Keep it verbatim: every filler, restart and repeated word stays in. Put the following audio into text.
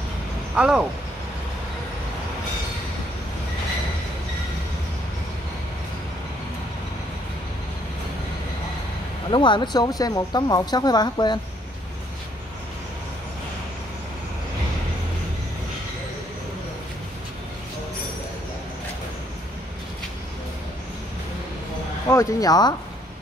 Alo. À, đúng rồi, Mitsubishi một tám một sáu phẩy ba hát pê anh. Ôi chị nhỏ.